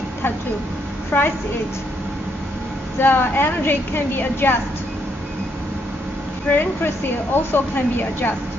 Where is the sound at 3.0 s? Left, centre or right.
Left.